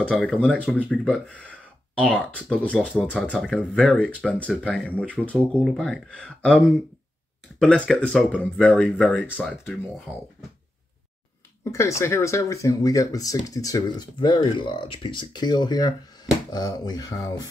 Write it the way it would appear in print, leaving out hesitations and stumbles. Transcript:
Titanic. On the next one, we speak about art that was lost on the Titanic and a very expensive painting, which we'll talk all about. But let's get this open. I'm very, very excited to do more hull. Okay, so here is everything we get with 62. With this very large piece of keel here. We have